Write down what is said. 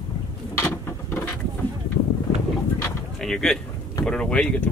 And you're good. Put it away, you get the